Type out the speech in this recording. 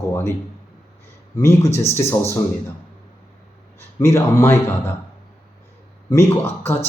మీకు జస్టిస్ అవసరం లేదా? మీరు అమ్మాయి కాదా? మీకు అక్క.